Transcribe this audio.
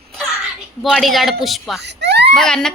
Bodyguard Pushpa. बघा.